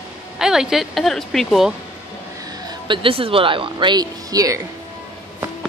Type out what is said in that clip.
I liked it. I thought it was pretty cool. But this is what I want right here.